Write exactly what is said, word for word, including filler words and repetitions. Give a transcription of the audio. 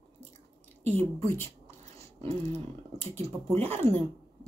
И быть таким популярным.